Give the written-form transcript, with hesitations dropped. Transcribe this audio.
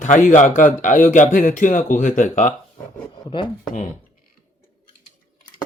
다리가 아까, 여기 앞에는 튀어나오고 그랬다니까. 그래? 응.